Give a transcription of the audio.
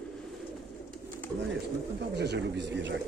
No wiesz, no to dobrze, że lubi zwierzaki.